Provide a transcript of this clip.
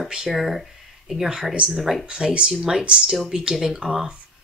Pure and your heart is in the right place, you might still be giving off.